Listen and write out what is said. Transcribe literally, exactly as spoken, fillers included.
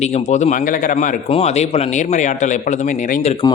அப்படிங்கும் போது மங்களகரமாக இருக்கும். அதே போல் நேர்மறை ஆற்றல் எப்பொழுதுமே நிறைந்திருக்கும்.